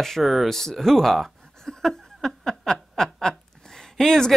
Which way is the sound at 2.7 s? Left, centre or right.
Centre.